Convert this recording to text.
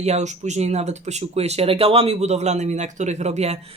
Ja już później nawet posiłkuję się regałami budowlanymi, na których robię.